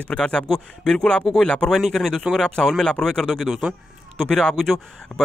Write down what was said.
इस प्रकार से आपको बिल्कुल आपको कोई लापरवाही नहीं करनी दोस्तों। अगर आप सावल में लापरवाही कर दोगे दोस्तों तो फिर आपको जो